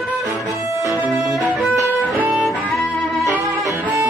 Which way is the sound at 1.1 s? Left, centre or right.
Centre.